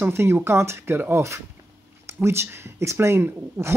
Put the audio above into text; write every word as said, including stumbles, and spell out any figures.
Something you can't cut off, which explain.